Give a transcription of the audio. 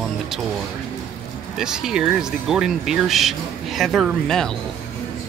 On the tour. This here is the Gordon Biersch Heather Mel.